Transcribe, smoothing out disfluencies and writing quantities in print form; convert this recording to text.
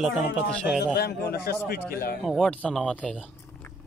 تنه پاتې شوې ده، غوټ ته ننوتې ده.